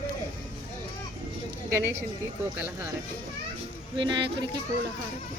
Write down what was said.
గణేశునికి పోకలహారతి. వినాయకునికి పూలహారతి.